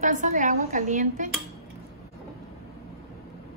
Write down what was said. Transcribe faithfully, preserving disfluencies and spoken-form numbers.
Taza de agua caliente.